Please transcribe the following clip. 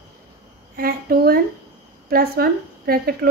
2n plus 1 bracket.